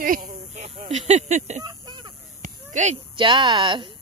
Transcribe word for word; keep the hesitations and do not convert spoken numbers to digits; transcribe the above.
Three. Good job.